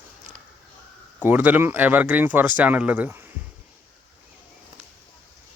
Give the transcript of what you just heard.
കൂടുതലും എവർഗ്രീൻ ഫോറസ്റ്റാണുള്ളത്.